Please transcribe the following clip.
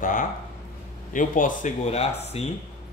Tá? Eu posso segurar assim.